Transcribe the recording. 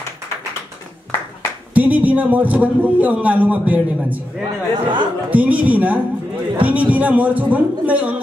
तिमी बिना मर्छु भन्दै अँगालोमा बेर्ने मान्छे, तिमी बिना मर्छु भन्दै।